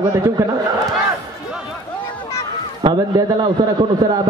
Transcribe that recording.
ᱠᱟᱛᱮ ᱦᱤᱡᱩᱜ ᱠᱟᱱᱟ᱾ ᱟᱵᱮᱱ ᱫᱮᱫᱟᱞᱟ ᱩᱥᱟᱹᱨᱟ ᱠᱷᱚᱱ ᱩᱥᱟᱹᱨᱟ।